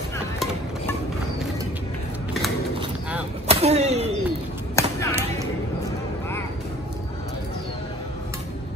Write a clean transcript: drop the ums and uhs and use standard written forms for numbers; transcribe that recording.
Out.